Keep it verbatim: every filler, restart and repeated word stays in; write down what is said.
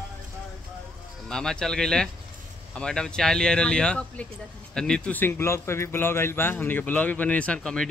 मामा चल गए, हम मैडम चाय लिया रही है। नीतू सिंह ब्लॉग पे भी ब्लॉग आइल बा, हमनी के ब्लॉग भी बने सन कॉमेडी।